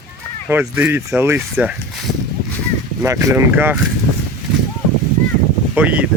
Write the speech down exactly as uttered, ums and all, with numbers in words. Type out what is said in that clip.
Ось дивіться, листя на кльонках. Поїде.